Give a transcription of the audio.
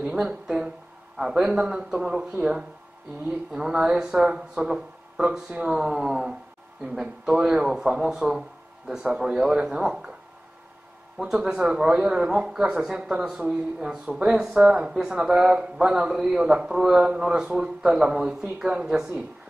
Experimenten, aprendan de entomología y en una de esas son los próximos inventores o famosos desarrolladores de moscas. Muchos desarrolladores de moscas se sientan en su prensa, empiezan a atar, van al río, las prueban, no resultan, las modifican y así.